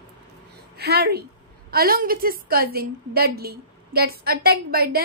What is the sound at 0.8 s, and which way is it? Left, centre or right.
A woman's voice, right.